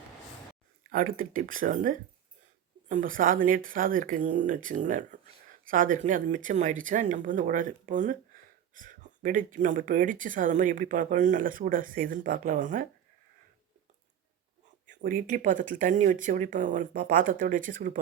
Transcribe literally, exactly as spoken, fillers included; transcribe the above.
அடுத்த டிப்ஸை வந்து நம்ம சாதம் நேற்று சாதம் இருக்குங்கன்னு வச்சுங்களேன், சாதம் இருக்குங்களே அது மிச்சம் ஆகிடுச்சுன்னா நம்ம வந்து உடாது இப்போ வந்து வெடி நம்ம இப்போ வெடித்த சாதம் மாதிரி எப்படி பளபளன்னு நல்லா சூடாக செய்யுதுன்னு பார்க்கலாம் வாங்க. ஒரு இட்லி பாத்திரத்தில் தண்ணி வச்சு எப்படி பாத்திரத்தோடு வச்சு சூடு.